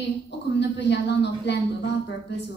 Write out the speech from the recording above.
Ukümünüpü hi ala no plan pü ba, purpose pü